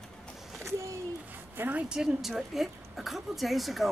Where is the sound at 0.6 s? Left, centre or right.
Right.